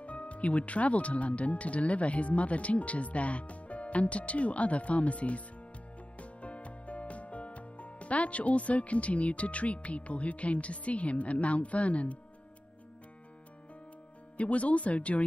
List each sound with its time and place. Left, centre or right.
0.0 s speech: left
6.1 s music: left
14.3 s speech: left